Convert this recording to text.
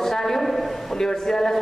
Rosario, Universidad de la